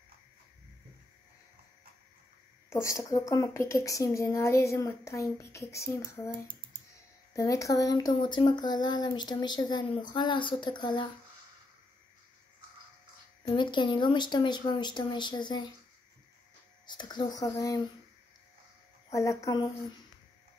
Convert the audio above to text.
טוב, תסתכלו כמה פיקקסים, זה נראה לי איזה 200 פיקקסים, חברים. באמת חברים, אתם רוצים הגרלה על המשתמש הזה, אני מוכן לעשות הגרלה. באמת, כי אני לא משתמש במשתמש הזה. תסתכלו חברים, וואלה כמה.